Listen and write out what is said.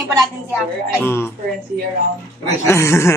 Pa natin si Ay. Currently around.